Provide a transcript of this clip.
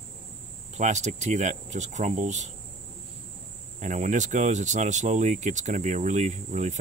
Plastic T that just crumbles. And when this goes, it's not a slow leak. It's going to be a really, really